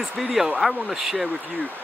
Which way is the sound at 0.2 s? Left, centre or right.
Centre.